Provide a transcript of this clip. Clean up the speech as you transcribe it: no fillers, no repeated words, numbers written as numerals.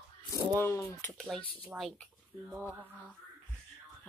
Loan them to places like mall.